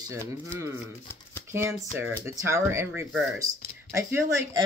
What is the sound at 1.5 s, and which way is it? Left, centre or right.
Speech, centre.